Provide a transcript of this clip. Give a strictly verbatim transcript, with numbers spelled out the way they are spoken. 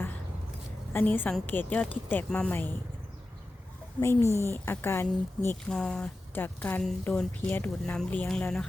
อันนี้สังเกตยอดที่แตกมาใหม่ ไม่มีอาการหงิกงอจากการโดนเพลี้ยดูดน้ำเลี้ยงแล้วนะคะ